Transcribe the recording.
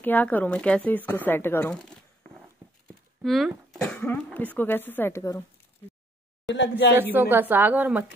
क्या करूं मैं, कैसे इसको सेट करूं? इसको कैसे सेट करूं? लग जाएगी। सरसों का साग और मक्की।